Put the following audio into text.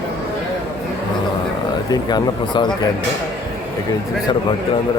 దీనికి అన్నప్రసాద కేంద్రం. ఇక్కడ చూసారు భక్తులందరూ.